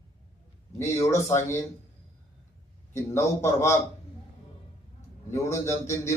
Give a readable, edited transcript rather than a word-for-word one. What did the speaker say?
मी एवढं सांगेन की 9 प्रभाग निवडून जनतेने दिला.